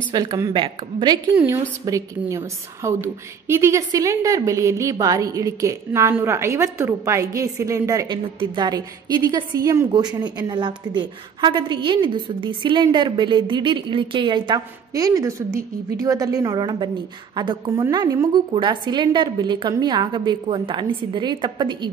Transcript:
Welcome back. Breaking news, breaking news. ಹೌದು, ಇದೀಗ cylinder ಬೆಲೆಯಲ್ಲಿ ಭಾರಿ ಇಳಿಕೆ. 450 ರೂಪಾಯಿಗೆ ಸಿಲಿಂಡರ್ ಎನ್ನುತ್ತಿದ್ದಾರೆ. ಇದೀಗ ಸಿಎಂ ಘೋಷಣೆ ಎನ್ನಲಾಗ್ತಿದೆ. ಹಾಗಾದ್ರೆ ಏನಿದು ಸುದ್ದಿ? ಸಿಲಿಂಡರ್ ಬೆಲೆ ದಿಢೀರ್ ಇಳಿಕೆಯಾಯ್ತಾ? ಏನಿದು ಸುದ್ದಿ? ಈ ವಿಡಿಯೋದಲ್ಲಿ ನೋಡೋಣ ಬನ್ನಿ. ಅದಕ್ಕೂ ಮುನ್ನ ನಿಮಗೂ ಕೂಡ ಸಿಲಿಂಡರ್ ಬೆಲೆ ಕಮ್ಮಿ ಆಗಬೇಕು ಅಂತ ಅನ್ನಿಸಿದರೆ ತಪ್ಪದೆ ಈ